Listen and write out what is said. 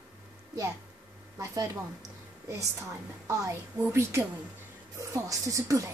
Yeah, my third one. This time I will be going fast as a bullet.